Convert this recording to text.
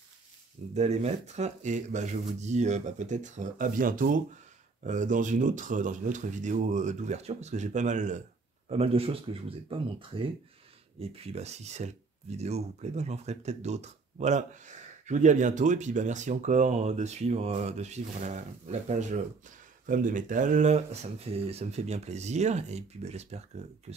d'aller mettre. Et bah, je vous dis bah, peut-être à bientôt dans une autre vidéo d'ouverture, parce que j'ai pas mal de choses que je vous ai pas montrées. Et puis bah, si cette vidéo vous plaît, bah, j'en ferai peut-être d'autres. Voilà, je vous dis à bientôt, et puis bah, merci encore de suivre la page Femme de Métal, ça me fait bien plaisir, et puis bah, j'espère que